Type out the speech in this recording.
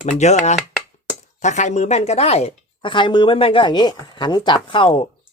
มันเยอะนะ ถ้าใครมือแม่นก็ได้ ถ้าใครมือไม่แม่นก็อย่างนี้ หันจับเข้า